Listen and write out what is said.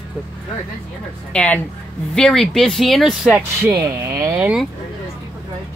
Very busy intersection. And very busy intersection. People drive.